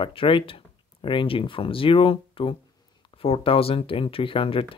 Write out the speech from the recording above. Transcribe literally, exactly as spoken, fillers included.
Rate ranging from zero to four thousand three hundred.